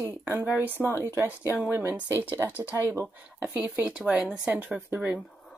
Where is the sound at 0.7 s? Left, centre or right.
Left.